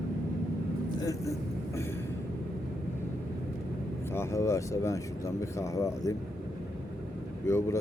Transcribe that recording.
Kahve varsa ben şuradan bir kahve alayım. Yo, burası.